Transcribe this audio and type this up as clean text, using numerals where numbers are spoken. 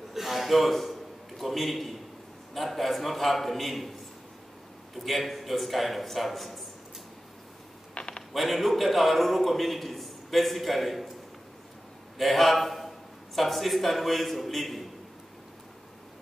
Those to community that does not have the means to get those kind of services. When you looked at our rural communities, basically they have subsistence ways of living.